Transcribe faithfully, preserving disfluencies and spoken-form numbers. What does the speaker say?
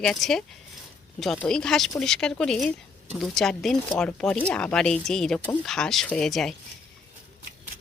গেছে। যতই ঘাস পরিষ্কার করি, দু চার দিন পর পরই আবার এই যে এরকম ঘাস হয়ে যায়।